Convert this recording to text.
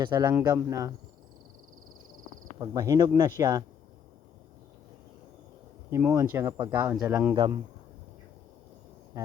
Sa langgam na pag mahinog na siya, himuon siya nga pagkaon sa langgam.